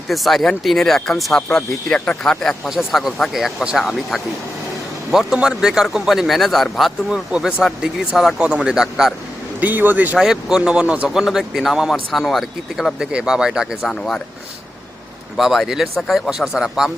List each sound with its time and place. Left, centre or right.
0.1 s a man's voice: centre
2.6 s a man's voice: centre
7.3 s speech: centre
8.4 s speech: centre
9.6 s speech: right
10.2 s a man's voice: centre
13.0 s speech: centre
13.9 s speech: centre
15.4 s a man's voice: centre